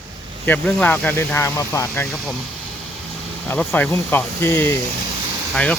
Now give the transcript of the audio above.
เก็บเรื่องราวการเดินทางมาฝากกันครับผม รถไฟหุ้มเกาะที่ สถานีรถ